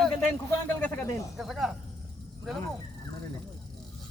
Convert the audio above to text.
Uncle দেন, Khokon uncle গেছে দেন। গেছে গা।